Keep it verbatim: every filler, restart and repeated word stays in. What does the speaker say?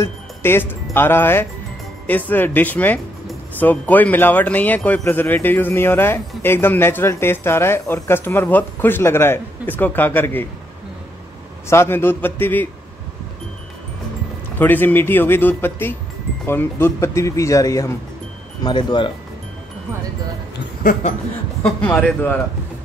Test आ रहा है इस डिश में। सो, कोई मिलावट नहीं है, कोई प्रिजर्वेटिव यूज नहीं हो रहा है, एकदम नेचुरल टेस्ट आ रहा है और कस्टमर बहुत खुश लग रहा है इसको खा करके। साथ में दूध पत्ती भी थोड़ी सी मीठी हो गई दूध पत्ती, और दूध पत्ती भी पी जा रही है हम हमारे द्वारा हमारे द्वारा हमारे द्वारा।